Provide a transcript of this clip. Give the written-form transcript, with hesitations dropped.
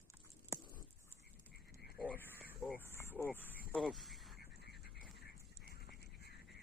Of of of of.